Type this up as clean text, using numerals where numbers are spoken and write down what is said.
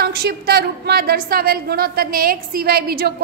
સંક્ષિપ્ત રૂપમાં દર્શાવેલ ગુણોત્તરને એક સિવાય બીજો.